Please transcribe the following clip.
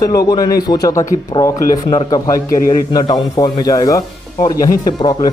लोगों ने नहीं सोचा था कि ब्रॉक लेसनर का भाई करियर इतना डाउनफॉल में जाएगा और यहीं से ब्रॉक।